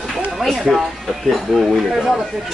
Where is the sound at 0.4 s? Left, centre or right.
Centre.